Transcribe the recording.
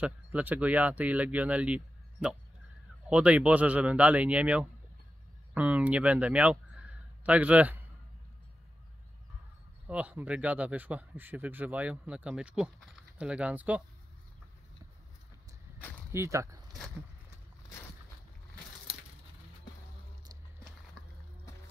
Dlaczego ja tej legionelli, no, odej Boże, żebym dalej nie miał, nie będę miał. Także o, brygada wyszła, już się wygrzewają na kamyczku, elegancko. I tak.